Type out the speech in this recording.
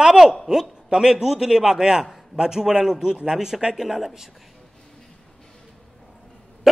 લાવો. હું તમે દૂધ લેવા ગયા, બાજુવાળાનું દૂધ લાવી શકાય કે ના લાવી શકાય?